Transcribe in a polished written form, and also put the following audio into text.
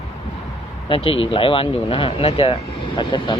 น่าจะอีกหลายวันอยู่นะฮะ น่าจะอาจจะสำ